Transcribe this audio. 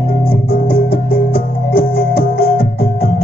(no speech)